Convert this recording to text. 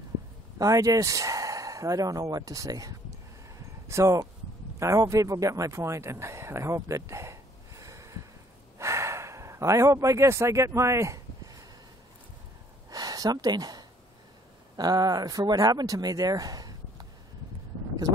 I don't know what to say. So, I hope people get my point, and I hope, I guess I get my something for what happened to me there. Because